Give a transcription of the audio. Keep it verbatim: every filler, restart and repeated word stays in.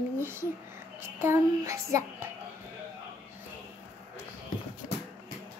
Giving a huge thumbs up.